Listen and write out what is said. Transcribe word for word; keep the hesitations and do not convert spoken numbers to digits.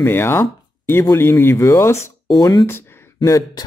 Mehr, Evolin Reverse und eine